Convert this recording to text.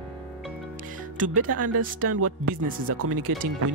To better understand what businesses are communicating, we